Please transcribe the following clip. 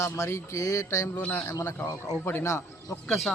మరి ఏ టైంలోన మనకు అవపడినా ఒక్కసారి.